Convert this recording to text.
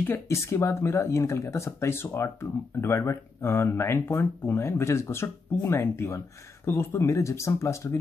ठीक है, इसके बाद मेरा ये निकल गया था 2708 divide by 9.29 which is equal to 291। तो दोस्तों मेरे जिप्सम प्लास्टर की